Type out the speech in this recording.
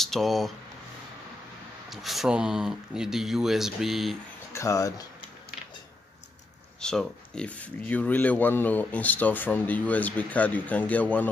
Install from the USB card. So if you really want to install from the USB card, you can get one.